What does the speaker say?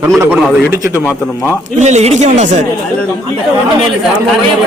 அதை இடிச்சிட்டு மாத்தணுமா? இல்ல, இடிக்க வேண்டாம் சார்.